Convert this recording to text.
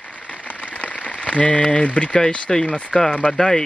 ぶり返しといいますか、台